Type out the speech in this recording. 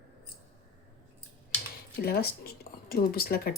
ఇలాగా ట్యూబ్స్లా కట్.